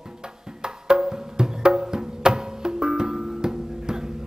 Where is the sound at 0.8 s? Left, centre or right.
Centre.